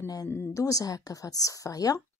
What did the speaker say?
ندوزها هكا في هاد الصفايه.